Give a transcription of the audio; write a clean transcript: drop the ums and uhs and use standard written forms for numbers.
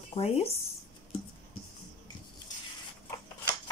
كويس.